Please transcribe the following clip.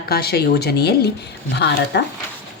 ಯೋಜನೆಯಲ್ಲಿ ಭಾರತ.